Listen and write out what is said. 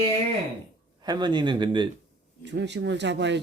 할머니는 근데 중심을 잡아야지.